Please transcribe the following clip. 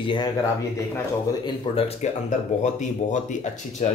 हैं। अगर आप ये देखना चाहोगे तो इन प्रोडक्ट्स के अंदर बहुत ही अच्छी।